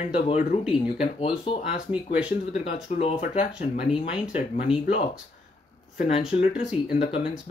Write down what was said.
The word routine. You can also ask me questions with regards to law of attraction, money mindset, money blocks, financial literacy in the comments.